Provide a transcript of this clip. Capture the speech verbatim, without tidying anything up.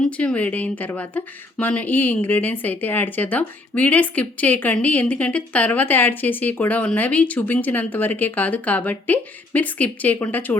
కొంచెం వేడైన తర్వాత మనం ఈ ఇంగ్రీడియంట్స్ అయితే యాడ్ చేద్దాం. వీడియో స్కిప్ చేయకండి, ఎందుకంటే తర్వాత యాడ్ చేసి కూడా ఉన్నవి చూపించినంత వరకే కాదు కాబట్టి మీరు స్కిప్ చేయకుండా చూ.